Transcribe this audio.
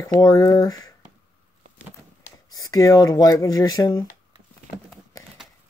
Warrior, Skilled White Magician.